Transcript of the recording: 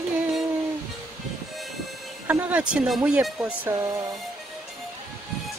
예. 하나같이 너무 예뻐서.